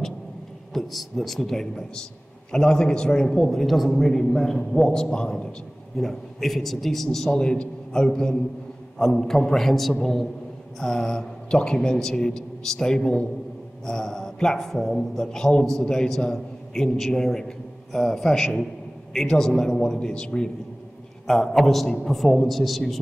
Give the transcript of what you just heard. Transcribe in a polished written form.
That's the database. And I think it's very important that it doesn't really matter what's behind it. You know, if it's a decent, solid, open, uncomprehensible, documented, stable platform that holds the data in generic fashion, it doesn't matter what it is, really. Obviously, performance issues